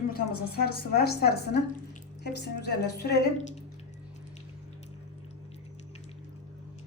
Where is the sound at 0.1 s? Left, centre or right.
Left.